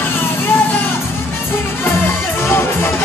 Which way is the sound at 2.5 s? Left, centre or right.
Left.